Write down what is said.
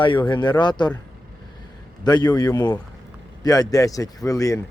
Генератор, даю йому 5-10 хвилин.